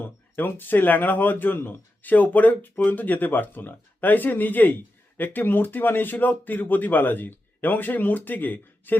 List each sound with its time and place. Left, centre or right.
0.0 s speech: left